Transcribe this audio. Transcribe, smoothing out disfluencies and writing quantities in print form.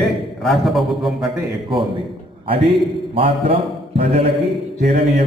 రాష్ట్ర ప్రభుత్వం కంటే ఎక్కువ ఉంది. అది మాత్రం ప్రజలకి చేరనీయ.